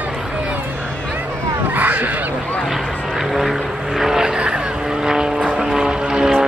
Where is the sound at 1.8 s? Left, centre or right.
Right.